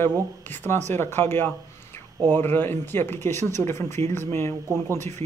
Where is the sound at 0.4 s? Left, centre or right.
Left.